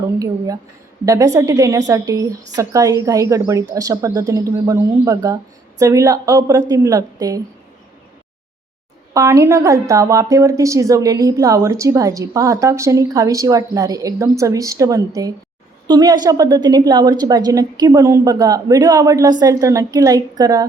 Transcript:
घेऊया. डब्यासाठी देण्यासाठी सकाळी घाई गडबडीत अशा पद्धतीने तुम्ही बनवून बघा, चवीला अप्रतिम लागते. पाणी न घालता वाफेवरती शिजवलेली ही फ्लावरची भाजी पाहता क्षणी खावीशी वाटणारी, एकदम चविष्ट बनते. तुम्ही अशा पद्धतीने फ्लावरची भाजी नक्की बनवून बघा. व्हिडिओ आवडला असेल तर नक्की लाईक करा.